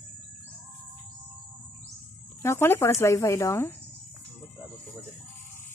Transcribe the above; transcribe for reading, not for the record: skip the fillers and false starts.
Nakakunik pa sa wifi dong. Abot ko ba?